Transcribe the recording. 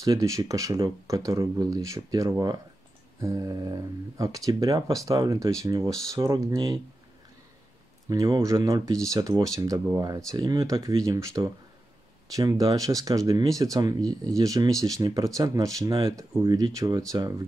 Следующий кошелек, который был еще 1 октября поставлен, то есть у него 40 дней, у него уже 0,58 добывается. И мы так видим, что чем дальше, с каждым месяцем ежемесячный процент начинает увеличиваться в